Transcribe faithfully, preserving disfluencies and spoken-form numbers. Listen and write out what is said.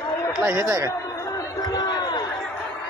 कुठला हेच आहे काय?